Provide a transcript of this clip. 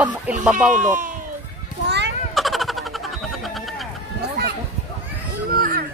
Ilbabaw lot.